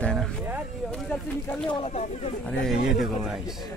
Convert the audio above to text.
है ना। अरे ये देखो गाइस।